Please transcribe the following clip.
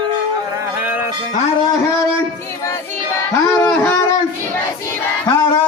Hara Hara Hara Hara.